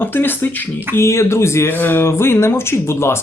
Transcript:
Оптимістичні. І, друзі, ви не мовчіть, будь ласка.